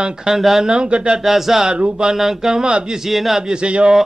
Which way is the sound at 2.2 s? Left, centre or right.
Centre.